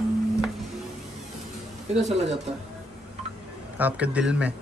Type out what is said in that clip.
किधर चला जाता है? आपके दिल में।